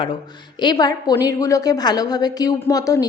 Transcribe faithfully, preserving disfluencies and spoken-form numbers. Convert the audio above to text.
পারো। এবার পনিরগুলোকে ভালোভাবে কিউব মতো।